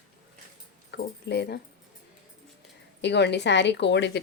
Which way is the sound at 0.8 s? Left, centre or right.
Left.